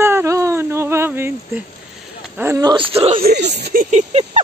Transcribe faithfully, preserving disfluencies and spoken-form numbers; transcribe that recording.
Sarò nuovamente al nostro destino.